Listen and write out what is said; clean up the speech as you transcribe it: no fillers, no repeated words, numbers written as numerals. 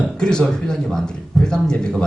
그래서 회당 예배가.